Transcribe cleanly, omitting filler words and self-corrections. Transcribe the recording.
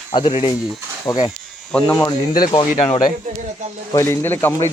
അത് റെഡി ചെയ്യും. ഓക്കെ, അപ്പം നമ്മൾ ലിൻഡൽ കോൺക്രീറ്റാണ് ഇവിടെ. അപ്പോൾ ലിൻഡൽ കംപ്ലീറ്റ്.